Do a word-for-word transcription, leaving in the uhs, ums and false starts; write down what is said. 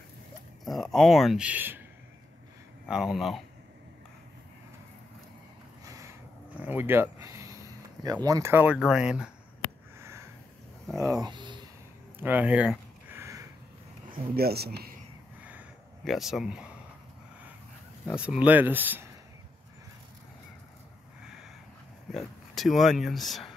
Uh, orange. I don't know. And we got, we got one color green. Oh, right here. We got some, got some, got some lettuce. Got two onions.